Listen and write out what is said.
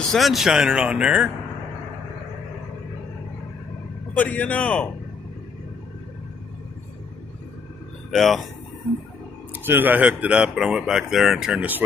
Sun shining on there. What do you know? Yeah. As soon as I hooked it up and I went back there and turned the switch.